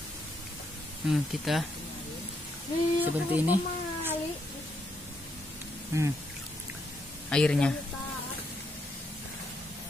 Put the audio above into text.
Kita seperti ini. Airnya.